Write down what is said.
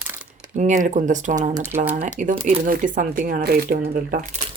ഇങ്ങനൊരു കുന്ത സ്റ്റോൺ വന്നിട്ടുള്ളതാണ്. ഇതും 200 സംതിങ് ആണ് റേറ്റ് വന്നിട്ടുള്ളത് കേട്ടോ.